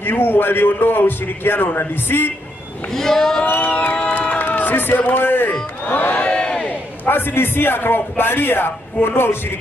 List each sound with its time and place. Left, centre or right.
0.0 s a man's voice: left
2.9 s speech: centre
3.4 s music: left
4.2 s crowd: left
6.1 s crowd: left
6.7 s a man's voice: left